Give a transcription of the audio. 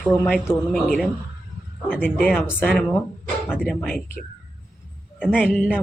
അനുഭവമായി തോന്നുമെങ്കിലും അതിന്റെ അവസാനമോ മധുരമായിരിക്കും. എന്നാൽ എല്ലാം.